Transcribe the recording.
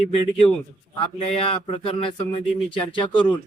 भेट घेऊन आपल्या या प्रकरणासंबंधी मी चर्चा करून.